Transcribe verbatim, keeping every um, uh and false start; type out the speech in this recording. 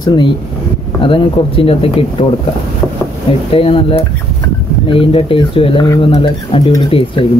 നെയ്യ് അതങ്ങ് കുറച്ചിന്റെ അകത്തേക്ക് ഇട്ട് കൊടുക്കുക. ഇട്ട് കഴിഞ്ഞാൽ നല്ല നെയ്യിന്റെ ടേസ്റ്റും എല്ലാം വരുമ്പോൾ നല്ല അടിപൊളി ടേസ്റ്റ് ആയിരിക്കും.